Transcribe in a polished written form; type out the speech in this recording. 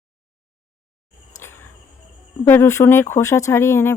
এবার রসুনের খোসা ছাড়িয়ে এনে।